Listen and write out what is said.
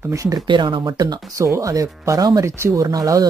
இப்போ machine repair ஆனால் மட்டும்தான். ஸோ அதை பராமரித்து ஒரு நாளாவது.